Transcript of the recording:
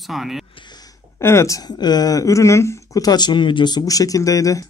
Saniye. Evet, ürünün kutu açılımı videosu bu şekildeydi.